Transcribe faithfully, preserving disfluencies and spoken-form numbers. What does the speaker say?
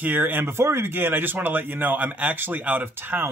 Here, and before we begin, I just want to let you know I'm actually out of town.